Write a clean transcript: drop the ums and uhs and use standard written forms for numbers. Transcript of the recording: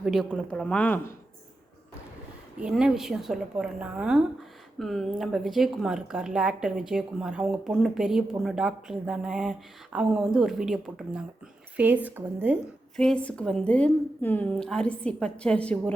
வீடியோக்குள்ளே போகலாமா? என்ன விஷயம் சொல்ல போகிறேன்னா, நம்ம விஜயகுமார் இருக்கார்ல, ஆக்டர் விஜயகுமார், அவங்க பொண்ணு, பெரிய பொண்ணு டாக்டர் தானே. அவங்க வந்து ஒரு வீடியோ போட்டிருந்தாங்க. ஃபேஸுக்கு வந்து அரிசி, பச்சை அரிசி ஊற.